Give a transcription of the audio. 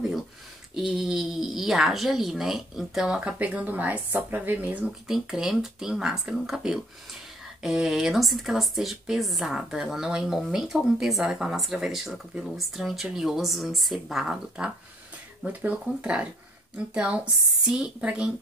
Cabelo. E age ali, né? Então, acaba pegando mais só pra ver mesmo que tem creme, que tem máscara no cabelo. Eu não sinto que ela esteja pesada, ela não é em momento algum pesada, aquela máscara vai deixar o cabelo extremamente oleoso, encebado, tá? Muito pelo contrário. Então, se pra quem